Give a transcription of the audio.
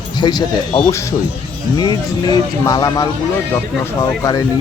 সেই সাথে অবশ্যই নিজ নিজ মালামালগুলো যত্ন সহকারে নিয়ে।